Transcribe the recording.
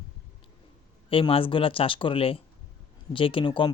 এই মাছগুলা চাষ করলে যে কোনো কম।